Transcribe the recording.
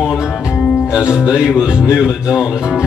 Morning, as the day was nearly dawning.